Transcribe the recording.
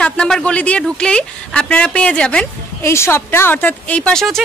7 নম্বর গলি দিয়ে ঢুকলেই আপনারা পেয়ে যাবেন এই শপটা। অর্থাৎ এই পাশে হচ্ছে